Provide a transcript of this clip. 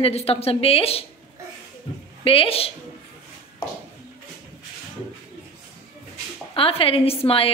Də düz tapmısan. 5. 5. Afərin İsmail.